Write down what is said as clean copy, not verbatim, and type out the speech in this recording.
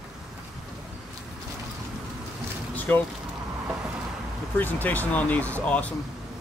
Scope. The presentation on these is awesome.